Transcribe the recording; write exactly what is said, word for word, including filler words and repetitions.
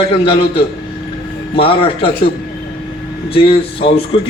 उद्घाटन झालं होतं. महाराष्ट्राचं जे सांस्कृतिक.